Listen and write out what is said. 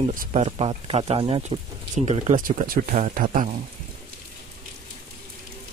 Untuk spare part kacanya single glass juga sudah datang.